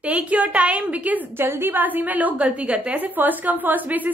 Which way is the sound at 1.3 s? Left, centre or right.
Right.